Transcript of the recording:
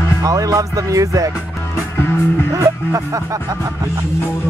Ollie loves the music.